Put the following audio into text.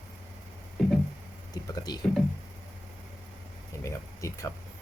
ติดปกติครับ เห็นไหมครับ ติดครับ